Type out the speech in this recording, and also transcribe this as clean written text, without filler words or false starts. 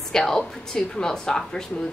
Scalp to promote softer, smoother